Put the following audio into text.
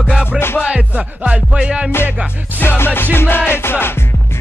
Обрывается, альфа и омега, все начинается.